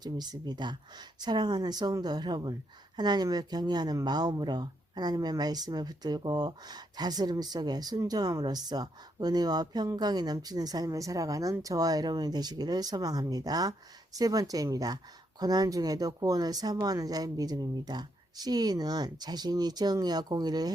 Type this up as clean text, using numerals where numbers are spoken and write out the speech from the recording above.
줄 믿습니다. 사랑하는 성도 여러분, 하나님을 경외하는 마음으로 하나님의 말씀을 붙들고 다스림 속에 순종함으로써 은혜와 평강이 넘치는 삶을 살아가는 저와 여러분이 되시기를 소망합니다. 세 번째입니다. 고난 중에도 구원을 사모하는 자의 믿음입니다. 시인은 자신이 정의와 공의를